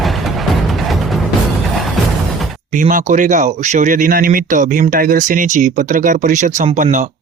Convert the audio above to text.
भीमा कोरेगाव शौर्य दिनानिमित्त भीम टायगर सेनेची पत्रकार परिषद संपन्न.